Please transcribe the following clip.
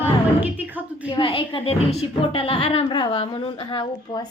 आपण किती खातो. किंवा एखाद्या दिवशी पोटाला आराम राहावा म्हणून हा उपवास.